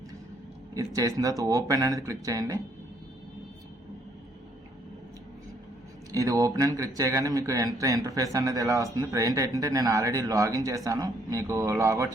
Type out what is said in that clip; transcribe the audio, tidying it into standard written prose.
ఇది చేసిన తర్వాత ఓపెన్ అనేది క్లిక్ చేయండి. ఇది ఓపెన్ అని క్లిక్ చేయగానే మీకు ఇంటర్ఫేస్ అనేది ఎలా వస్తుంది. ప్రజెంట్ ఏంటంటే నేను ఆల్రెడీ లాగిన్ చేశాను, మీకు లాగౌట్.